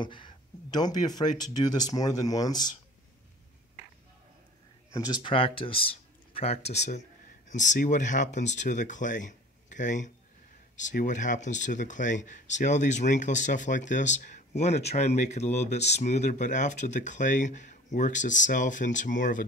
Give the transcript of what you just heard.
Don't be afraid to do this more than once. And just practice, practice it, and see what happens to the clay, okay? See what happens to the clay. See all these wrinkle stuff like this? We want to try and make it a little bit smoother, but after the clay works itself into more of a